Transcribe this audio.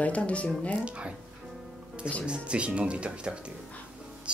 だいたんですよね。はい、そうです。ぜひ飲んでいただきたくて。